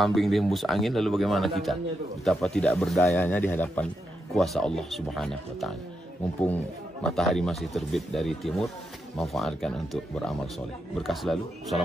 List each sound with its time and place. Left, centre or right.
0.0 s speech: centre
11.0 s speech: centre